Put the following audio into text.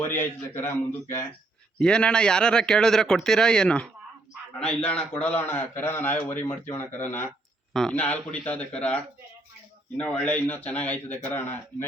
ಓರಿ ಆಯ್ತದೆ ಕರ ಮುಂದಕ್ಕೆ. ಏನಣ್ಣ, ಯಾರಾರ ಕೇಳಿದ್ರೆ ಕೊಡ್ತೀರಾ ಏನು? ಅಣ್ಣ, ಇಲ್ಲ ಅಣ್ಣ, ಕೊಡಲ್ಲ ಅಣ್ಣ. ಕರನ ನಾವೇ ಓರಿ ಮಾಡ್ತೀವಿ ಅಣ್ಣ ಕರನ. ಇನ್ನ ಹಾಲು ಕುಡಿತಾ ಇದೆ ಕರ. ಇನ್ನ ಒಳ್ಳೆ, ಇನ್ನ ಚೆನ್ನಾಗ್ ಆಯ್ತದೆ ಕರ ಅಣ್ಣ ಇನ್ನ.